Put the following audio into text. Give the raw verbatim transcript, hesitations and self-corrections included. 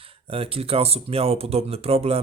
Kilka osób miało podobny problem.